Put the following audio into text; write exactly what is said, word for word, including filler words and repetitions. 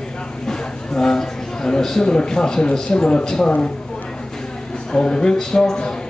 Uh, and a similar cut and a similar tongue on the rootstock.